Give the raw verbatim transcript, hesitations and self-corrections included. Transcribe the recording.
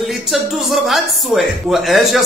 اللي تدوز ربعة السوايع. واجي.